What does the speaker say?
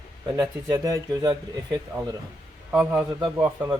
Və nəticədə gözəl bir effekt alırıq. Hal-hazırda bu avtomobil.